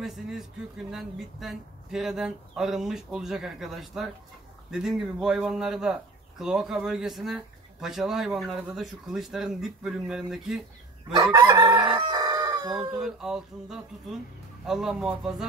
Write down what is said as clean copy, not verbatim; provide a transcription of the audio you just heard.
Kümesiniz kökünden, bitten, pireden arınmış olacak arkadaşlar. Dediğim gibi bu hayvanlarda kloaka bölgesine, paçalı hayvanlarda da şu kılıçların dip bölümlerindeki böceklenmeleri kontrol altında tutun. Allah muhafaza.